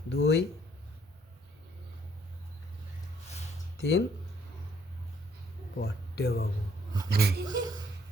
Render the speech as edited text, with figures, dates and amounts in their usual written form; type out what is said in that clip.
2, 3, পট্টে বাবু।